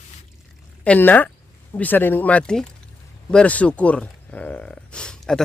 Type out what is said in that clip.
Enak, bisa dinikmati, bersyukur.